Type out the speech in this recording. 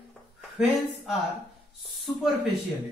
Veins are superficial.